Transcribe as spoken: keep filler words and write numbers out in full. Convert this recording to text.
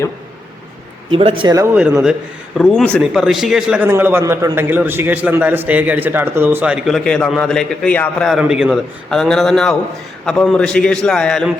ഇവിടെ ചിലവ് വരുന്നത് റൂംസിന്, ഇപ്പം ഋഷികേശിലൊക്കെ നിങ്ങൾ വന്നിട്ടുണ്ടെങ്കിൽ ഋഷികേശിൽ എന്തായാലും സ്റ്റേ ഒക്കെ അടിച്ചിട്ട് അടുത്ത ദിവസം ആയിരിക്കുമല്ലോ കേദാർനാഥിലേക്കൊക്കെ യാത്ര ആരംഭിക്കുന്നത്. അതങ്ങനെ തന്നെ ആവും. അപ്പം ഋഷികേശിലായാലും.